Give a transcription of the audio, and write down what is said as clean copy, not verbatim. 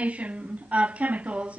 Of chemicals.